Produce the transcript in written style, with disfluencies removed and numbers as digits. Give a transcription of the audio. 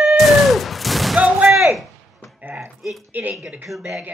Go away! It ain't gonna come back.